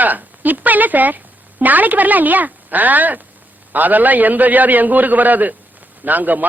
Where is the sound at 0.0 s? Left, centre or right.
Right.